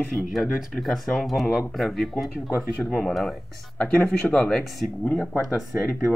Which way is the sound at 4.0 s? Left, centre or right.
Left.